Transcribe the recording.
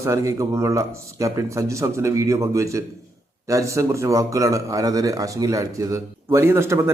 സാനികയ്ക്കൊപ്പമുള്ള captain Sanju സാംസന്റെ video പങ്കുവെച്ച് രാജസ്ഥാൻ കുറിച്ച വാക്കുകളാണ് ആരാധകരെ ആശങ്കയിലാഴ്ത്തിയത്. വലിയ നഷ്ടമെന്ന.